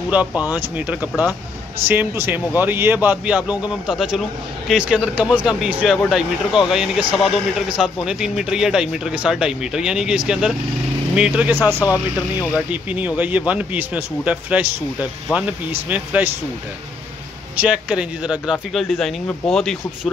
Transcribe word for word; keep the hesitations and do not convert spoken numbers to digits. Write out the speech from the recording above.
पूरा पाँच मीटर कपड़ा same to same होगा। और ये बात भी आप लोगों को मैं बताता चलूँ कि इसके अंदर कम अज़ कम पीस जो है वो ढाई मीटर का होगा, यानी कि सवा दो मीटर के साथ पौने तीन मीटर या ढाई मीटर के साथ ढाई मीटर, यानी कि इसके अंदर मीटर के साथ सवा मीटर नहीं होगा, टीपी नहीं होगा। ये वन पीस में सूट है, फ्रेश सूट है, वन पीस में फ्रेश सूट है। चेक करें जी ज़रा, ग्राफिकल डिज़ाइनिंग में बहुत ही खूबसूरत।